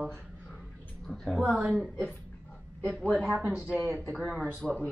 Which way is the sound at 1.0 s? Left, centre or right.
Centre.